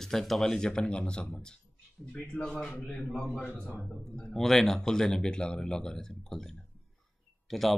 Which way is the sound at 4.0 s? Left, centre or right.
Centre.